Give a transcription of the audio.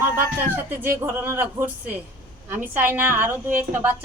আমার বাচ্চার সাথে যে ঘটনাটা ঘটছে, আমি চাই না আরও দু একটা বাচ্চা।